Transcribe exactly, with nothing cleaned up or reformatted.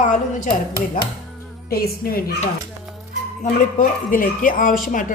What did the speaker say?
പാലൊന്നും ചേർക്കുന്നില്ല, ടേസ്റ്റിന് വേണ്ടിയിട്ടാണ്. നമ്മളിപ്പോൾ ഇതിലേക്ക് ആവശ്യമായിട്ടുള്ള